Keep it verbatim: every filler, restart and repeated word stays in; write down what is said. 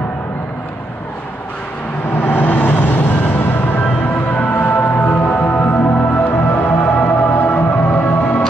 (no speech)